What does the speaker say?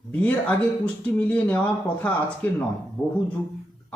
বিয়ের আগে কুষ্টি মিলিয়ে নেওয়ার প্রথা আজকের নয়, বহু যুগ।